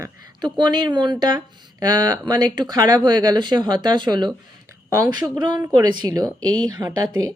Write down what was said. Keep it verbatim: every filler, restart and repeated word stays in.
তো কনির মনটা মানে একটু খারাপ হয়ে গেল, সে হতাশ হলো। অংশগ্রহণ করেছিল এই হাঁটাতে।